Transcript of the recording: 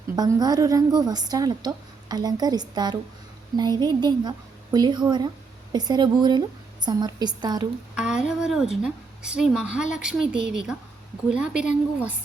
బంగారు రంగు వస్త్రాలతో అలంకరిస్తారు. నైవేద్యంగా పులిహోర, పెసరబూరెలు సమర్పిస్తారు. ఆరవ రోజున శ్రీ మహాలక్ష్మీదేవిగా గులాబీ రంగు వస్త్రాలు.